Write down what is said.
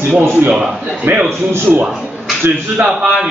末数有了，没有初数啊，只知道8年。